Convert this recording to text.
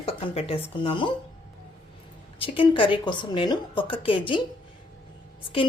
పక్కన పెట్టేసుకుందాము. Chicken curry కోసం నేను 1 కేజీ స్కిన్.